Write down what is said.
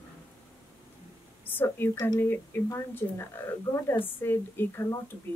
So you can imagine, God has said he cannot be.